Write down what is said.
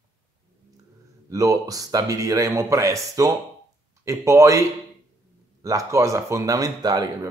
Lo stabiliremo presto. E poi la cosa fondamentale che